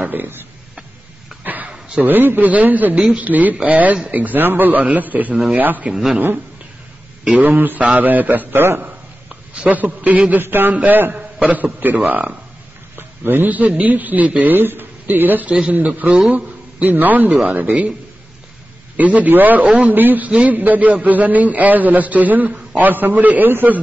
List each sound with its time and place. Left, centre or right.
0.1 s a man's voice: right
1.4 s a sound: right
2.0 s a man's voice: right
5.9 s speech: centre
7.4 s a man's voice: right
9.5 s a man's voice: right
10.4 s a man's voice: right
11.1 s a man's voice: right
18.9 s a man's voice: right